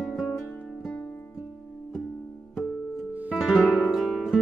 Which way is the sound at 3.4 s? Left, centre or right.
Centre.